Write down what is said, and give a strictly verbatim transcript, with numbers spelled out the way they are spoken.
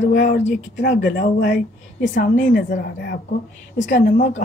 हुआ है और ये कितना गला हुआ है, ये सामने ही नज़र आ रहा है आपको। इसका नमक।